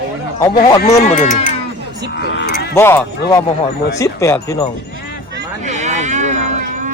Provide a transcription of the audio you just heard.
เอาบ่ฮอดหมื่นบ่เดี๋ยวนี้ บ่หรือว่าบ่ฮอดหมื่น18พี่น้อง